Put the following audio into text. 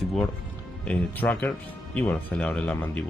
World Trackers. Y bueno, se le abre la mandíbula.